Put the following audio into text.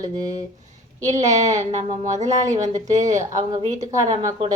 இல்லை, நம்ம முதலாளி வந்துட்டு அவங்க வீட்டுக்கார அம்மா கூட.